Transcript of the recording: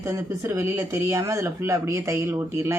அந்த பிசுறு வெளியில் தெரியாமல் அதில் ஃபுல்லாக அப்படியே தையல் ஓட்டிடலாம்.